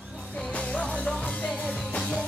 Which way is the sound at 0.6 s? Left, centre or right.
Left.